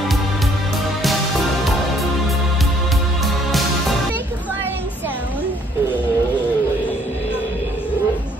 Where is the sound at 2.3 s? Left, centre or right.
Centre.